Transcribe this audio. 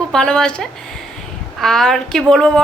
খুব ভালোবাসে। আর কি বলবো।